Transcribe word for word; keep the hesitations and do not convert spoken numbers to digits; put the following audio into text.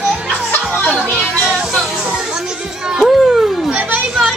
Woo!